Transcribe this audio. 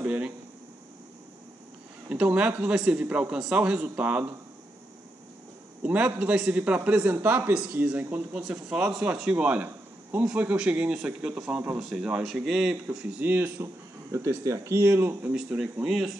Saberem. Então o método vai servir para alcançar o resultado. O método vai servir para apresentar a pesquisa. Quando você for falar do seu artigo, olha, como foi que eu cheguei nisso aqui que eu estou falando para vocês? Olha, eu cheguei porque eu fiz isso, eu testei aquilo, eu misturei com isso.